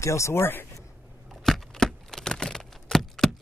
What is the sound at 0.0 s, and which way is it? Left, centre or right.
Speech, left.